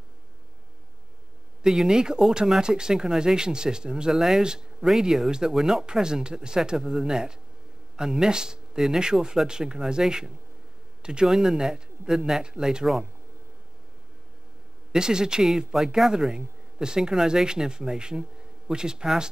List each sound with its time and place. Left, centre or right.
1.6 s speech: centre
4.1 s speech: centre
4.4 s speech: centre
11.0 s a sound: right
11.2 s speech: centre
14.9 s speech: centre